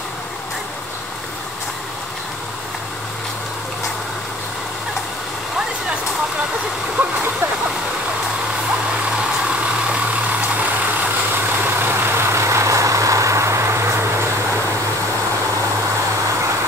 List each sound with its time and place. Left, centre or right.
7.0 s a sound: right
9.8 s vehicle: right
11.8 s vehicle: right